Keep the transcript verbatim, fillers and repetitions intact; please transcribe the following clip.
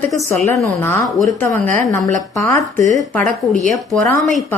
சொல்லணும்னா, ஒருத்தவங்க நம்மளை பார்த்து படக்கூடிய பொறாமை.